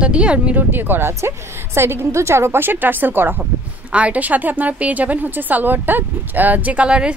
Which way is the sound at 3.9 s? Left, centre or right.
Right.